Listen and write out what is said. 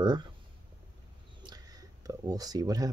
But we'll see what happens.